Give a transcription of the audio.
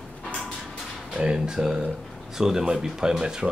And so there might be pyometra